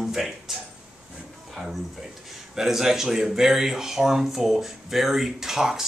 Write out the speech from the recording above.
Pyruvate. Pyruvate. That is actually a very harmful, very toxic.